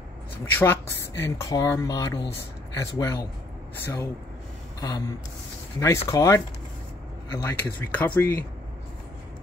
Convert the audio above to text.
Some trucks and car models as well. So, nice card. I like his recovery.